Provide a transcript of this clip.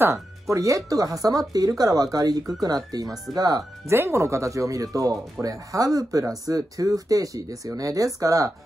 これ yet が挟まっているから分かりにくくなっていますが、前後の形を見ると、これ have プラス to 不定詞ですよね。ですから、